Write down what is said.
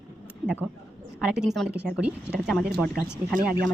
দেখো, আর একটা জিনিস তোমাদেরকে শেয়ার করি, সেটা হচ্ছে আমাদের বট গাছ। এখানে আগে।